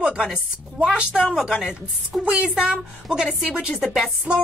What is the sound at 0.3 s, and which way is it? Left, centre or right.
Speech, right.